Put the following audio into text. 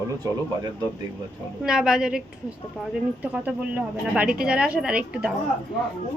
চলো চলো, বাজার দর দেখবা, চলো। না, বাজারে একটু সস্তা পাওয়া যায়, মিথ্যে কথা বললে হবে না। বাড়িতে যারা আসে তারা একটু দাম।